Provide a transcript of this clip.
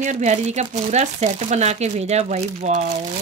और बिहारी जी का पूरा सेट बना के भेजा भाई, वाह।